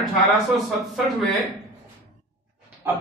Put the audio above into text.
1867 में।